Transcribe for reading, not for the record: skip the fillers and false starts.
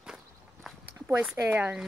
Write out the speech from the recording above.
Pues